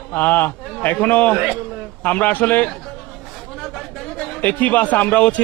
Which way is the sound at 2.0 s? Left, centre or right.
Left.